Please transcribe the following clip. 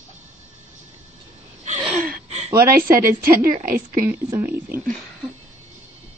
What I said is tender ice cream is amazing.